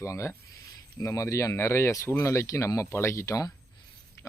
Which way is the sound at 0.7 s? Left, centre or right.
Left.